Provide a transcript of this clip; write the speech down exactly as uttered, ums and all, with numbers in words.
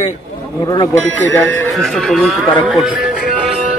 ঘটনা ঘটেছে, এটা সুষ্ঠু তদন্ত তারা করবে।